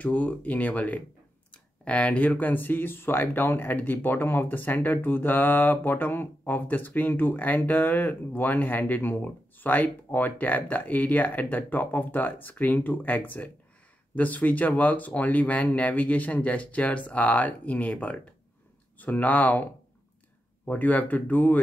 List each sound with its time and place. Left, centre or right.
0.0 s speech: centre
20.6 s speech: centre